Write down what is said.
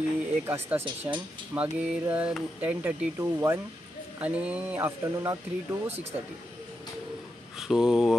एक आसता सेशन, मागीर 10:30 to 1 आनी आफ्टरनुनाक 3 to 6:30. So.